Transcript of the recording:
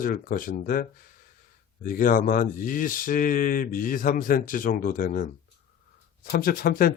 것인데 이게 아마 한 22, 3cm 정도 되는 33cm.